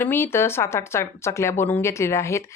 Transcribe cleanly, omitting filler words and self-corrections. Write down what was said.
मी इथं 7-8 चकल्या बनवून घेतलेल्या आहेत.